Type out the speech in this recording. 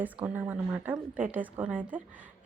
వేసుకున్నాం అనమాట. పెట్టేసుకొని అయితే.